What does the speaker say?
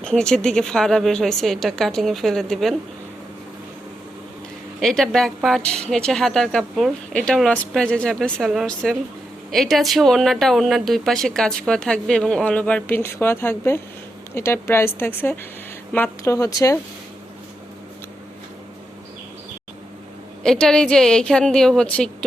নিচের দিকে ফাড়া বের হয়েছে, এটা কাটিংয়ে ফেলে দিবেন। এটা ব্যাক পার্ট, নিচে হাতার কাপড়, এটাও লস প্রাইজে যাবে, সালোয়ার সেম। এটা আছে ওড়নাটা, ওড়নার দুই পাশে কাজ করা থাকবে এবং all over print করা থাকবে। এটার প্রাইস থাকছে মাত্র হচ্ছে, এটার এই যে এইখান দিয়েও হচ্ছে একটু।